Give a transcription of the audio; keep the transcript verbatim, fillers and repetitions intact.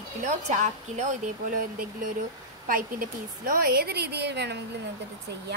Kilo ചാക്കിലോ ഇതേപോലെ എന്തെങ്കിലും ഒരു പൈപ്പിന്റെ പീസിലോ ഏത് രീതിയിൽ വേണമെങ്കിലും നിങ്ങൾക്കിത് ചെയ്യാം.